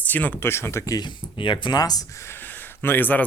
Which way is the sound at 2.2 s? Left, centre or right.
Left.